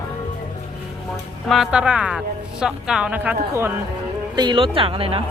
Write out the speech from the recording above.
มาตลาดเซาะกาวนะคะ ทุกคนตีรถจากอะไรนะ